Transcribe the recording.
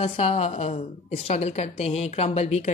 सा स्ट्रगल करते हैं, क्रम्बल भी।